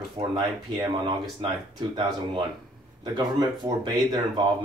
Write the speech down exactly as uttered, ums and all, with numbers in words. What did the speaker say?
Before nine P M on August ninth, two thousand one. The government forbade their involvement.